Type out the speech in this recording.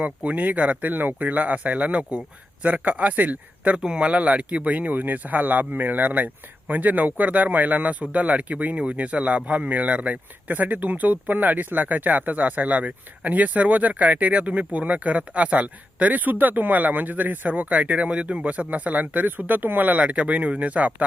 कोणीही घरातील नोकरीला असायला नको. जर का असेल तर तुम्हाला लाडकी बहीण योजनेचा हा लाभ मिळणार नाही. म्हणजे नोकरदार महिलांना सुद्धा लाडकी बहीण योजनेचा लाभ हा मिळणार नाही. त्यासाठी तुमचं उत्पन्न 2.5 लाखाच्या आतच असायला हवे. आणि हे सर्व जर क्रायटेरिया तुम्ही पूर्ण करत असाल तरीसुद्धा तुम्हाला, म्हणजे जर हे सर्व क्रायटेरियामध्ये तुम्ही बसत नसाल आणि तरीसुद्धा तुम्हाला लाडक्या बहीण योजनेचा हप्ता.